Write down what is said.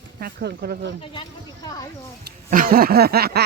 หักครึ่งคนละครึ่ง